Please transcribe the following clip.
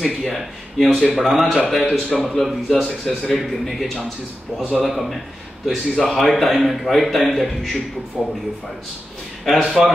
में किया है या उसे बढ़ाना चाहता है, तो इसका मतलब visa success rate गिरने के चांसेस बहुत ज़्यादा कम है। तो this is a high time and right time that you should put forward your files. As far